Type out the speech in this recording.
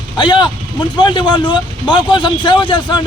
అయ్యా, మున్సిపాలిటీ వాళ్ళు మా కోసం సేవ చేస్తా.